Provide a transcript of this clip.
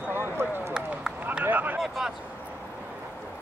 Nie patrz.